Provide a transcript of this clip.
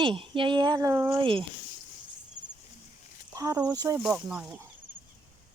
เยอะแยะเลย ถ้ารู้ช่วยบอกหน่อย